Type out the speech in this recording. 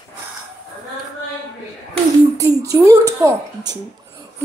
I'm not a mind reader. Who do you think you're talking to?